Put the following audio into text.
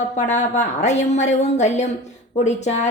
പാറയും മരവും കല്ലും പൊടിച്ചാ.